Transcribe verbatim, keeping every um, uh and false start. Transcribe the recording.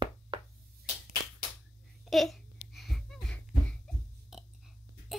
It.